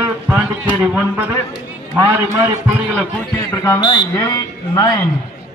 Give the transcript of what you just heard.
பாண்டிச்சேரி 9. மாறி மாறி புள்ளிகளை கூட்டிட்டு இருக்காங்க. 8-9.